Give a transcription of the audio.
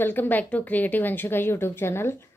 Welcome back to creative Anshika YouTube channel.